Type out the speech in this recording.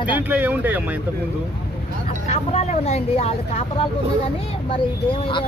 దీంట్లో ఏముంటాయమ్మా ఇంతకుముందు? కాపురాలే ఉన్నాయండి, వాళ్ళు కాపురాలు ఉన్నాయి కానీ మరి ఇదేమైనా.